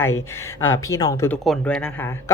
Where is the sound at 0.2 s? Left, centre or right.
Centre.